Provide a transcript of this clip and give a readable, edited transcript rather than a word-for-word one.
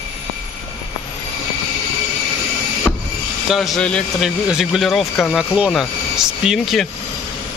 Также электрорегулировка наклона спинки.